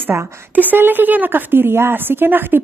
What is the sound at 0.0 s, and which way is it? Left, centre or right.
A woman's voice, right.